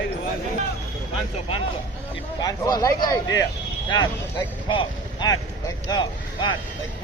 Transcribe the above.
500, 500, 500, 2, 4, 6, 8, 10, 5.